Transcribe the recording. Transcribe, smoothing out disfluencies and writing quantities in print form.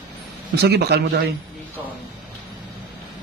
Unsa gibakal mo dai? Bacon.